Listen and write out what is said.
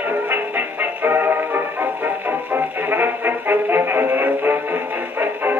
(no speech)